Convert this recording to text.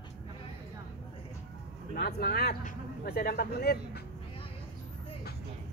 Semangat, semangat. Masih ada 4 menit.